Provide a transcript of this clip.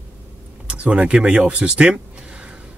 So, und dann gehen wir hier auf System.